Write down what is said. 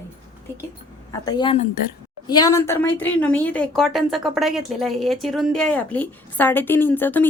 ठीक आहे. आता यानंतर मैत्रिणींनो, मी इथे कॉटनचा कपडा घेतलेला आहे. याची रुंदी आहे आपली 3.5 इंच. तुम्ही.